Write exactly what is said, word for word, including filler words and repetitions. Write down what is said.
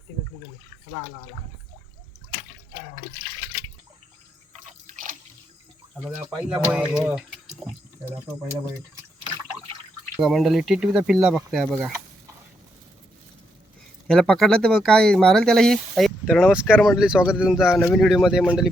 आला आला आला. हा बघा पहिला बोईट, दाखव पहिला बोईट. बघा मंडळी, टिटवीचा पिल्ला बघताय बघा. याला पकडला तर बघ काय मारेल त्याला ही. तर नमस्कार मंडळी, स्वागत आहे तुमचा नवीन व्हिडिओमध्ये. मंडळी.